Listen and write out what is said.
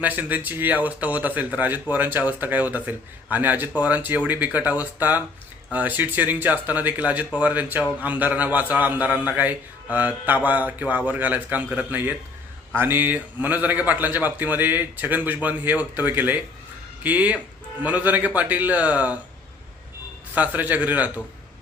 एकनाथ शिंदेची ही अवस्था होत असेल तर अजित पवारांची अवस्था काय होत असेल? आणि अजित पवारांची एवढी बिकट अवस्था सीट शेअरिंगची असताना देखील अजित पवार त्यांच्या आमदारांना, वाचाळ आमदारांना काय ताबा किंवा आवर घालायचं काम करत नाही आहेत. आणि मनोज जरांगे पाटलांच्या बाबतीमध्ये छगन भुजबळ हे वक्तव्य केलं आहे की मनोज जरांगे पाटील सासऱ्याच्या घरी राहतो.